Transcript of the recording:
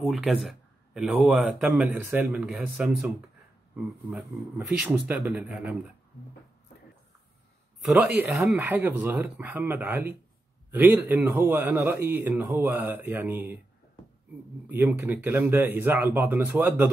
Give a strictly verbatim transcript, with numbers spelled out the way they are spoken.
أقول كذا، اللي هو تم الإرسال من جهاز سامسونج. مفيش مستقبل للإعلام ده. في رأيي أهم حاجة في ظاهرة محمد علي، غير إن هو أنا رأيي إن هو يعني يمكن الكلام ده يزعل بعض الناس، هو أدى.